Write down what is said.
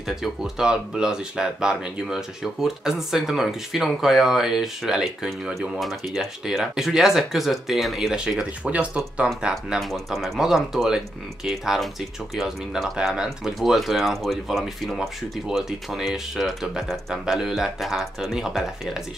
Joghurttal, az is lehet bármilyen gyümölcsös joghurt. Ez szerintem nagyon kis finom kaja, és elég könnyű a gyomornak így estére. És ugye ezek között én édességet is fogyasztottam, tehát nem vontam meg magamtól, egy két-három cikk csoki az minden nap elment. Vagy volt olyan, hogy valami finomabb süti volt itthon, és többet ettem belőle, tehát néha belefér ez is.